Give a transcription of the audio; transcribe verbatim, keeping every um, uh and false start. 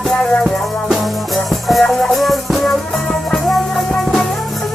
(no speech)